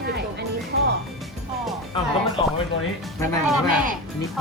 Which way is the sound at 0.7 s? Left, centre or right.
Right.